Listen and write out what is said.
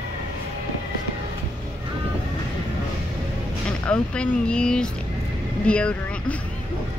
An open used deodorant.